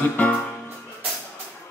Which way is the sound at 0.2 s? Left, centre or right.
Centre.